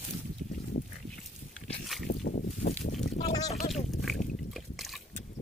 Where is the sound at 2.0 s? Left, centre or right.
Left.